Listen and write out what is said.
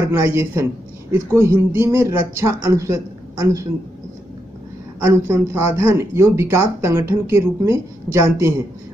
Organisation, इसको हिंदी में रक्षा अनुसंधान एवं विकास संगठन के रूप में जानते हैं।